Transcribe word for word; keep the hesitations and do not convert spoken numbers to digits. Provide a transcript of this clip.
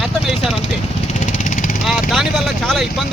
మాత్రం వేశారు అంతే. దానివల్ల చాలా ఇబ్బందులు.